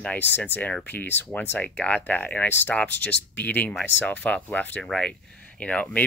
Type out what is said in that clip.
Nice sense of inner peace once I got that, and I stopped just beating myself up left and right. You know, maybe.